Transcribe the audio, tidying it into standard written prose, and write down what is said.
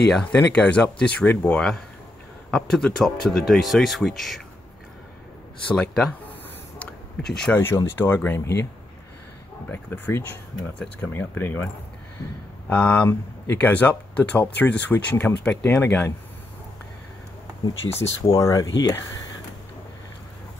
Here, then it goes up this red wire up to the top to the DC switch selector, which it shows you on this diagram here, the back of the fridge. I don't know if that's coming up, but anyway. It goes up the top through the switch and comes back down again, which is this wire over here.